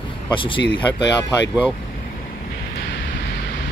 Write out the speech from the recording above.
I sincerely hope they are paid well.